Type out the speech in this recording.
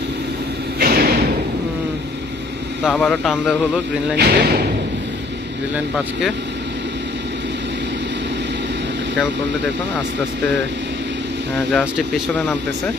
তো আবারও টান দেওয়া হলো গ্রিন লাইনকে, গ্রিন লাইন 5কে। একটু খেয়াল করলে দেখুন আস্তে আস্তে জাহাজটি পেছনে নামতেছে।